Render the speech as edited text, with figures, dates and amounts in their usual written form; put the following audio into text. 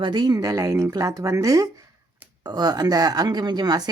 இந்த lining cloth வந்து அந்த அங்கு மிஞ்சும்.